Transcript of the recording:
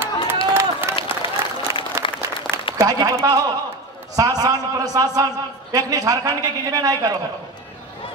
काहे कि पता हो, शासन प्रशासन एखनी झारखंड के गिनबे नहीं करो।